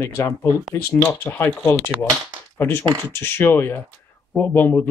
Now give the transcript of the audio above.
Example. It's not a high quality one. I just wanted to show you what one would